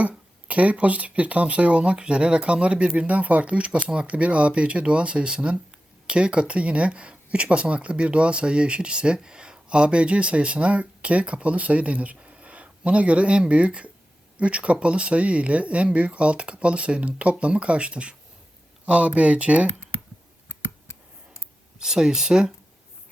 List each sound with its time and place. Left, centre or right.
0.4 s speech: right
21.8 s speech: centre